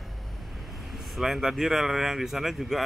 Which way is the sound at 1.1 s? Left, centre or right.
Centre.